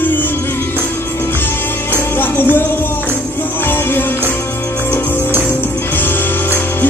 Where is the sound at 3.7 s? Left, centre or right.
Left.